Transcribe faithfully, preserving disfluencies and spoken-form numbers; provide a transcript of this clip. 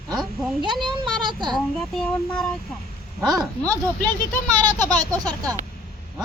हा? भोंग्याने येऊन मारायचा. भोंग्यात येऊन मारायचा. हा. मग झोपलेलं तिथं मारायचा बायको सारखा.